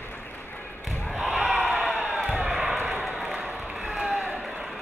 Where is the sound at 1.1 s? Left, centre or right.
Centre.